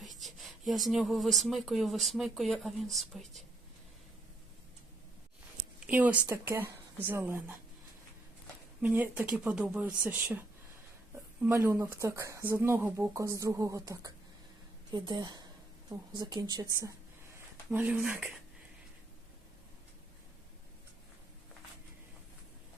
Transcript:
Я з нього висмикую, висмикую, а він спить. І ось таке зелене. Мені такі подобаються, що малюнок так з одного боку, а з другого так іде. О, закінчиться малюнок.